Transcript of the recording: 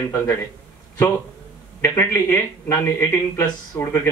ಅಂತಂದೇಳಿ. So definitely ನಾನು 18+ ಹುಡುಗರಿಗೆ.